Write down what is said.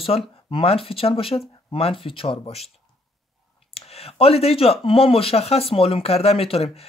مثال منفی چند باشد؟ منفی 4 باشد. حالا در اینجا ما مشخص معلوم کرده می‌تونیم.